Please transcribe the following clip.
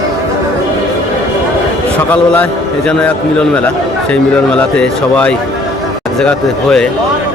সকালবেলায় এ যেন এক মিলন মেলা। সেই মিলন মেলাতে সবাই এক জায়গাতে হয়ে।